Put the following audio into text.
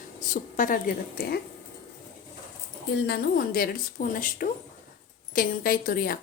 ಸೂಪರಾಗಿರುತ್ತೆ. ಇಲ್ಲಿ ನಾನು ಒಂದೆರಡು ಸ್ಪೂನಷ್ಟು ತೆಂಗಿನಕಾಯಿ ತುರಿ.